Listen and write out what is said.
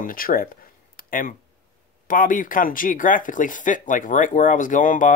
On the trip. And Bobby kind of geographically fit like right where I was going by.